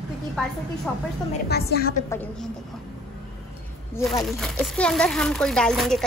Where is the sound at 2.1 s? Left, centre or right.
Centre.